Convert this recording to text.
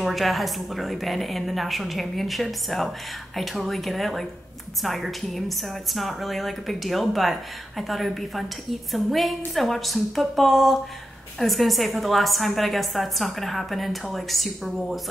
Georgia has literally been in the national championship, so I totally get it. Like, it's not your team, so it's not really like a big deal, but I thought it would be fun to eat some wings and watch some football. I was gonna say for the last time, but I guess that's not gonna happen until like Super Bowl is.